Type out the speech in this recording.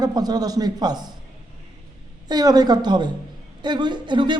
55.5। এইভাবেই করতে হবে। এটুকুই।